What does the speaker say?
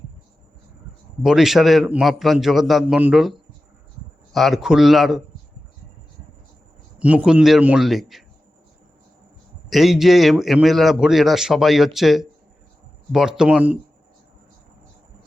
বরিশালের মহাপ্রাণ জগন্নাথ মণ্ডল আর খুলনার মুকুন্দের মল্লিক। এই যে এমএলএরা ভরি, এরা সবাই হচ্ছে বর্তমান।